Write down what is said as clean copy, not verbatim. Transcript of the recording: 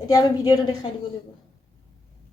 এতিয়া আমি ভিডিঅ'টো দেখাই দিব লাগিব।